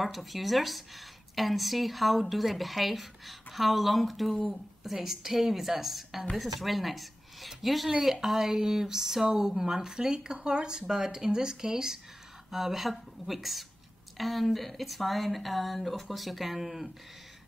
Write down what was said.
Of users and see how do they behave, how long do they stay with us, and this is really nice. Usually I saw monthly cohorts, but in this case we have weeks, and it's fine. And of course you can